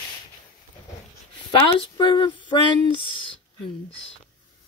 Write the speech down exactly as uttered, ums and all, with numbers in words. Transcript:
Fazbear Friends. Friends.